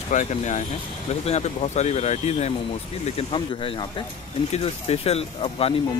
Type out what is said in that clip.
Try करने आए हैं। वैसे तो यहाँ पे बहुत सारी वैरायटीज़ हैं मोमोज़ की, लेकिन हम जो है यहाँ पे इनके जो स्पेशल अफ़गानी मोमो।